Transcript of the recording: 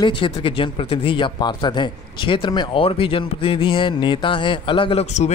क्षेत्र के जनप्रतिनिधि या पार्षद हैं। क्षेत्र में और भी जनप्रतिनिधि हैं, नेता हैं, अलग अलग सूबे।